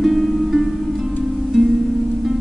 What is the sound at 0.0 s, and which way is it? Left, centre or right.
Music, centre.